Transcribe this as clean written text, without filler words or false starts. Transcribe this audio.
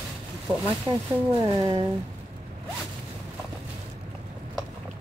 Jemput makan semua.